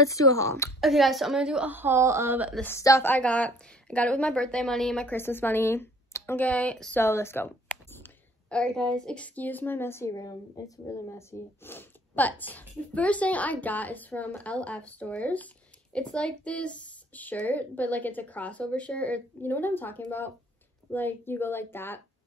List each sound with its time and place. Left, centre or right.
0.0 s a woman's voice: left
0.7 s a woman's voice: centre
1.7 s speech: right
2.0 s speech: right
2.2 s speech: right
3.2 s a woman's voice: left
5.0 s speech: left
6.4 s speech: left
7.0 s a sound: left
8.5 s speech: centre
19.4 s a woman's voice: left